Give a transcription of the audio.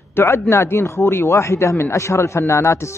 تعد نادين خوري واحدة من أشهر الفنانات.